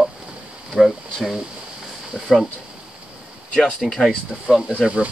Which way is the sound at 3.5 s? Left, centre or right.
Centre.